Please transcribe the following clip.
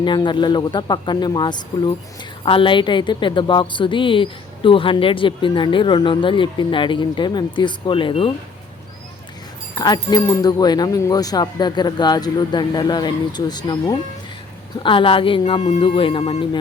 అంగళ్ళలో కూడా పక్కనే మాస్కులు. ఆ లైట్ అయితే పెద్ద బాక్సుది 200 చెప్పిందండి, 200 చెప్పింది అడిగింటే మేము తీసుకోలేదు. అట్నే ముందుకు పోయినాం. ఇంకో షాప్ దగ్గర గాజులు దండలు అవన్నీ చూసినాము. అలాగే ఇంకా ముందుకు పోయినామండి మేము.